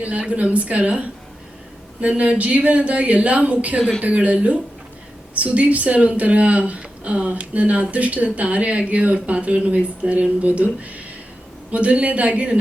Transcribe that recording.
ಎಲ್ಲರಿಗೂ ನಮಸ್ಕಾರ. ನನ್ನ ಜೀವನದ ಎಲ್ಲ ಮುಖ್ಯ ಘಟ್ಟಗಳಲ್ಲೂ ಸುದೀಪ್ ಸರ್ ಒಂಥರ ನನ್ನ ಅದೃಷ್ಟದ ತಾರೆಯಾಗಿ ಅವ್ರ ಪಾತ್ರವನ್ನು ವಹಿಸ್ತಾರೆ ಅನ್ಬೋದು. ಮೊದಲನೇದಾಗಿ ನನ್ನ.